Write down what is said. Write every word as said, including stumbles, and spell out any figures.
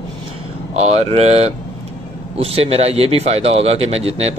और उससे मेरा ये भी फ़ायदा होगा कि मैं जितने।